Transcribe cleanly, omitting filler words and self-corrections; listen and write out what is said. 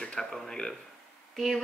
Type O Negative. The